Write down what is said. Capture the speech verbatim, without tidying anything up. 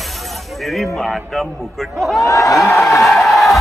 तेरी माँ का मुकुट।